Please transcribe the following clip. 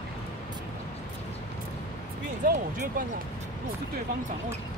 因为你知道，我就会观察，如果是对方掌握。